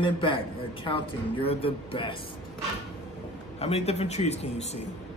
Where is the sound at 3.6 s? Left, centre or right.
Centre.